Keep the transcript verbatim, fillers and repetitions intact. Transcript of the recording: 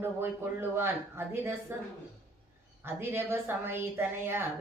പോയിക്കൊള്ളുവാൻ അതിരസ അതിരഭസമയി തനയ.